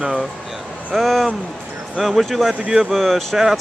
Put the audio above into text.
Would you like to give a shout out?